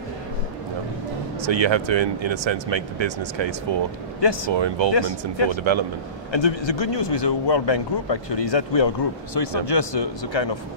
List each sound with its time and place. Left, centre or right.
1.4 s speech: right
4.9 s speech: left
5.7 s speech: right
6.3 s speech: left